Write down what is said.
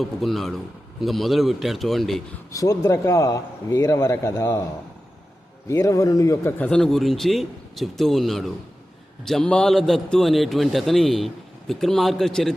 ఒప్పుకున్నాడు. ఇంకా మొదలు పెట్టాడు చూడండి. శూద్రక వీరవర కథ, వీరవరుని యొక్క కథను గురించి చెప్తూ ఉన్నాడు. జంబాల దత్తు అనేటువంటి అతని విక్రమార్క చరిత్ర.